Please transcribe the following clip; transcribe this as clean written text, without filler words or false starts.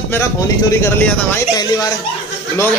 मेरा फोन ही चोरी कर लिया था भाई पहली बार ब्लॉग।